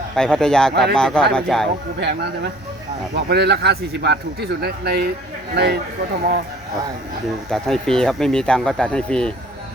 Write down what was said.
ไปพัทยากลับมาก็มาจ่าย ของกูแพงนะใช่ไหม บอกไปเลยราคา 40 บาทถูกที่สุดในกทม ครับดูตัดให้ฟรีครับไม่มีตังค์ก็ตัดให้ฟรี